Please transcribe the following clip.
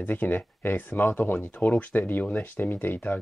ぜひね、スマートフォンに登録して利用ね、してみていただ